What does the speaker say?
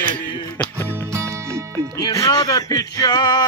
Не надо печали.